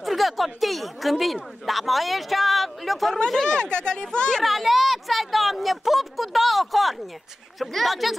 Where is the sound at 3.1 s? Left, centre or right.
Centre.